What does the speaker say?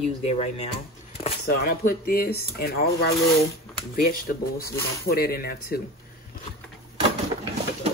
Use that right now. So I'm gonna put this and all of our little vegetables. We're gonna put it in there too.